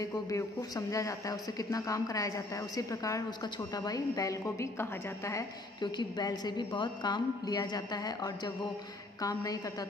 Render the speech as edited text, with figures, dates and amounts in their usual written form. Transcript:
को बेवकूफ़ समझा जाता है, उससे कितना काम कराया जाता है, उसी प्रकार उसका छोटा भाई बैल को भी कहा जाता है, क्योंकि बैल से भी बहुत काम लिया जाता है और जब वो काम नहीं करता।